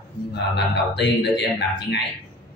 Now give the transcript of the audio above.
Nhưng mà lần đầu tiên để cho em làm chuyện ấy.